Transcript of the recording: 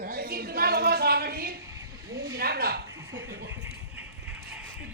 กินขึ้นมาบ่พอ 2 นาที หมูสิรับหรอ